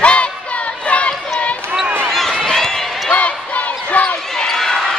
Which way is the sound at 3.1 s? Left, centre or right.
Left.